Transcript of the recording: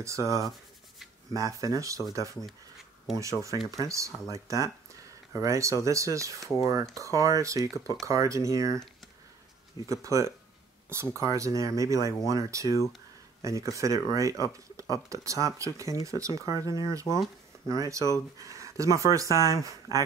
It's a matte finish, so it definitely won't show fingerprints. I like that. Alright, so this is for cards, so you could put cards in here. You could put some cards in there, maybe like one or two, and you could fit it right up the top too. Can you fit some cards in there as well? Alright, so this is my first time.